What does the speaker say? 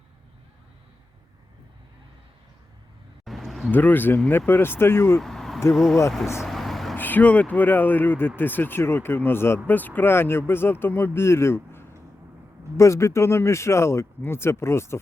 Друзі, не перестаю дивуватись, що витворяли люди тисячі років назад. Без кранів, без автомобілів, без бетономішалок. Ну це просто.